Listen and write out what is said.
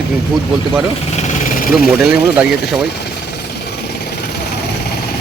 ভূত বলতে পারো, পুরো মডেলের মতো দাঁড়িয়ে আছে সবাই।